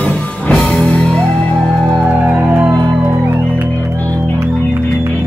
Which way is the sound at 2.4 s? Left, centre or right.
Centre.